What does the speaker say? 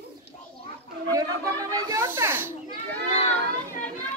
Yo no como bellota. No.